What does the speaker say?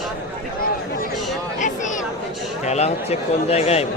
খেলা হচ্ছে কোন জায়গায়?